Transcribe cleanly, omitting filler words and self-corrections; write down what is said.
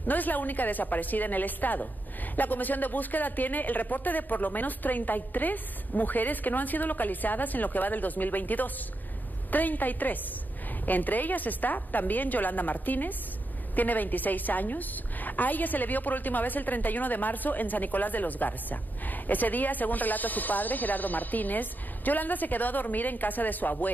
No es la única desaparecida en el estado. La Comisión de Búsqueda tiene el reporte de por lo menos 33 mujeres que no han sido localizadas en lo que va del 2022. 33. Entre ellas está también Yolanda Martínez, tiene 26 años. A ella se le vio por última vez el 31 de marzo en San Nicolás de los Garza. Ese día, según relata su padre, Gerardo Martínez, Yolanda se quedó a dormir en casa de su abuela.